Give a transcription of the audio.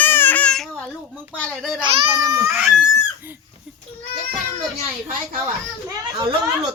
เขาว่าลูกมึงไปเลยเด้อดำไปนำรถใหญ่ จักไปนำรถใหญ่ไผเขาอ่ะ เอาลงนำรถ